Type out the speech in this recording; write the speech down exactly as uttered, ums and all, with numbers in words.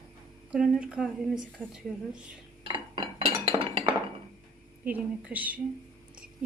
Granül kahvemizi katıyoruz. Bir yemek kaşığı.